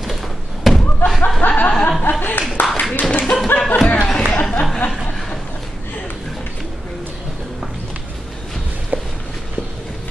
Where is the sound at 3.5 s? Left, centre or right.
Left.